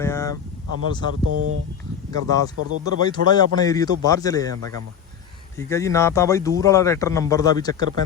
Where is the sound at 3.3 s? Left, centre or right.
Centre.